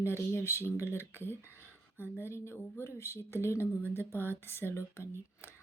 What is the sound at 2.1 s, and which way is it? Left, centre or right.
Speech, left.